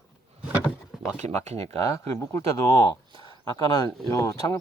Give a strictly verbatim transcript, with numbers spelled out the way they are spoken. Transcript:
막히, 막히니까. 그리고 묶을 때도 아까는 요 창.